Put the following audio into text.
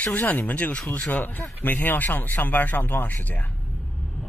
是不是像你们这个出租车每天要上班上多长时间？